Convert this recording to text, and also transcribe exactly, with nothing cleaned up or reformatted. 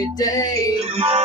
Day.